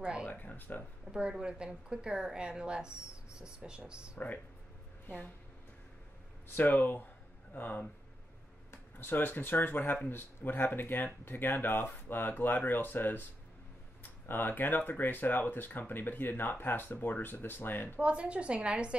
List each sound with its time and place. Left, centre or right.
0.0 s speech: centre
0.3 s speech: left
1.1 s speech: centre
6.5 s speech: left
8.9 s speech: left
14.2 s speech: left
18.0 s a woman's voice: centre